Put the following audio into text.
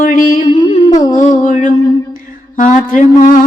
പൊഴിയുമ്പോഴും ആർദ്രമാ.